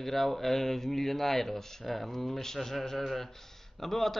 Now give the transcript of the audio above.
Grał w Millonarios. Myślę, że no była to